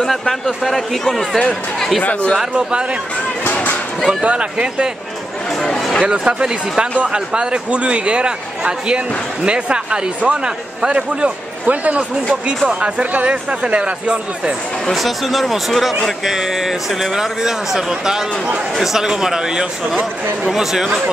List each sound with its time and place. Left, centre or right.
0.0 s speech: centre
2.0 s speech: left
4.1 s speech: right
5.6 s a sound: centre
6.0 s a man's voice: centre
14.9 s a man's voice: centre